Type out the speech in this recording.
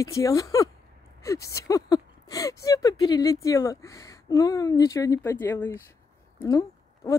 Все, все поперелетело. Ну, ничего не поделаешь. Ну, вот.